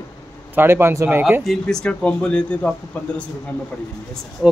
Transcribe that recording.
550 में एक है। आप 3 पीस का कॉम्बो लेते हैं तो आपको 1500 रुपये में पड़ जाएंगे ऐसा।